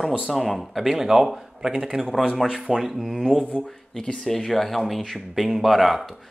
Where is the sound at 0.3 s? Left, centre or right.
Centre.